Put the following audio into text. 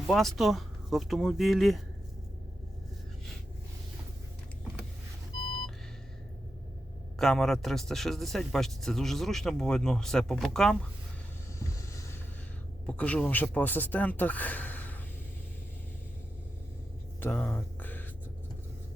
Басто в автомобілі. Камера 360, бачите, це дуже зручно, бо видно все по бокам. Покажу вам ще по асистентах. Так.